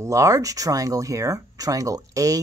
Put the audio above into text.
Large triangle here, triangle